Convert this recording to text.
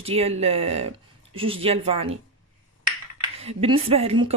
ديال vanille. بالنسبة هاد.